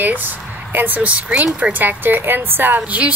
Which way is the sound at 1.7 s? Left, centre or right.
Right.